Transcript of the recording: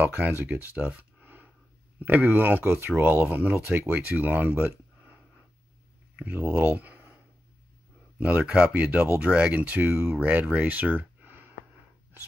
All kinds of good stuff. Maybe we won't go through all of them. It'll take way too long, but there's a little another copy of Double Dragon 2, Rad Racer.